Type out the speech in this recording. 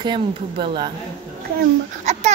Кэмпбелла.